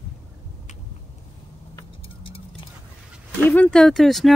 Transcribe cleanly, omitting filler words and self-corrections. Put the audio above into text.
Even though there's no